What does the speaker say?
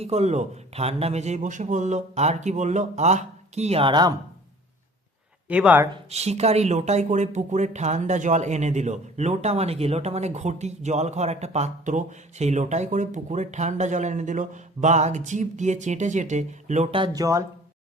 করলো? ঠান্ডা মেঝেই বসে পড়লো। আর কি বললো? আহ, কি আরাম! এবার শিকারি লোটায় করে পুকুরে ঠান্ডা জল এনে দিল। লোটা মানে কি? লোটা মানে ঘটি, জল খাওয়ার একটা পাত্র। সেই লোটায় করে পুকুরে ঠান্ডা জল এনে দিল। বাঘ জিভ দিয়ে চেটে চেটে লোটার জল।